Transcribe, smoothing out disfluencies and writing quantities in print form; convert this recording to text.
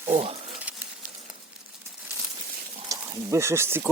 О! Якби ще ж ці.